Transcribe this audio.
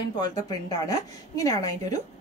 പോലത്തെ പ്രിന്റ് ആണ്. ഇങ്ങനെയാണ് അതിന്റെ ഒരു